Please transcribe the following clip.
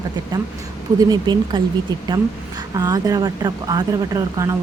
திட்டம், புதுமை பெண் கல்வி திட்டம், ஆதரவற்றோருக்கான.